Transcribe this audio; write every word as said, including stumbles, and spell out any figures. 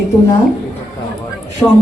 চেতনা।